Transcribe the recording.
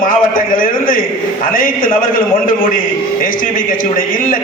மாவட்டங்களிலிருந்து அனைத்து நபர்களும் ஒன்று கூடி எஸ்டிபி கட்சியுடைய இல்ல.